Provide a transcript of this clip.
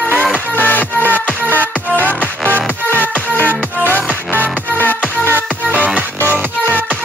(no speech)